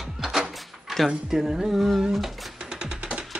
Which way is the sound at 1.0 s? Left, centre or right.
Centre.